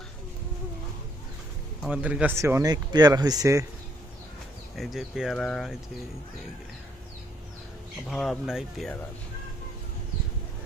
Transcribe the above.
আমাদের গাছে অনেক পেয়ারা হয়েছে। এই যে পেয়ারা, এই যে, এই যে, এই যে, অভাব নাই পেয়ারার।